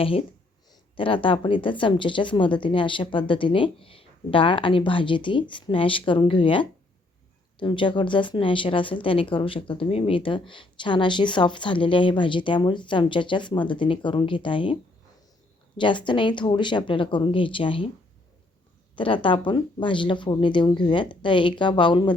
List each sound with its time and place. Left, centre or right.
0.0 s a woman's voice: centre
15.8 s a woman's voice: centre
18.9 s a woman's voice: centre